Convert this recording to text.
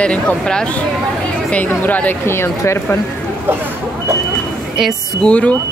Querem comprar, quem morar aqui em Antwerpen, é seguro.